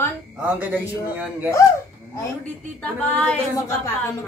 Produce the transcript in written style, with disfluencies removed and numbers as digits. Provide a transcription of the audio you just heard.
Oh, engke jadi sunian ge. Aing dititah bae. Mah kapake.